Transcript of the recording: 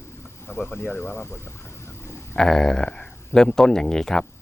มาบวชคนเดียวหรือว่ามาบวชกับใครครับ เริ่มต้นอย่างนี้ครับ